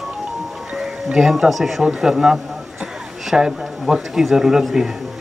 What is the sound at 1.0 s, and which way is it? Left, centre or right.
A man's voice, centre.